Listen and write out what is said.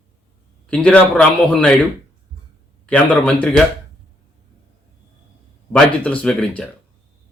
కింజరాపు రామ్మోహన్ నాయుడు కేంద్ర మంత్రిగా బాధ్యతలు స్వీకరించారు.